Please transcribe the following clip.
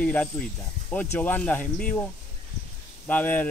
Gratuita. 8 bandas en vivo. Va a haber.